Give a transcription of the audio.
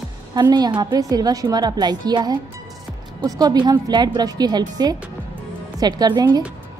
हमने यहाँ पे silver shimmer apply किया है, उसको भी हम फ्लैट ब्रश की हेल्प से सेट कर देंगे।